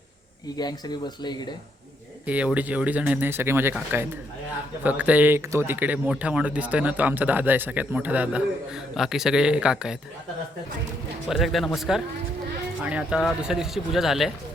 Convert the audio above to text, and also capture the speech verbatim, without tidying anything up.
ही गँग सगळी बसले इकडे. हे एवढी जेवढी जण आहेत ना, हे सगळे माझे काका आहेत. फक्त एक तो तिकडे मोठा माणूस दिसतोय ना, तो आमचा दादा आहे, सगळ्यात मोठा दादा. बाकी सगळे काका आहेत. परत एकदा नमस्कार. आणि आता दुसऱ्या दिवशीची पूजा झाली आहे.